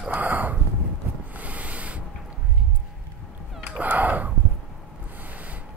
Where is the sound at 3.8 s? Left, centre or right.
Right.